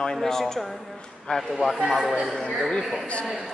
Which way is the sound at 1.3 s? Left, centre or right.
Left.